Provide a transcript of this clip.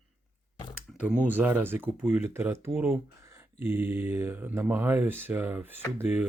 Тому зараз і купую літературу і намагаюся всюди.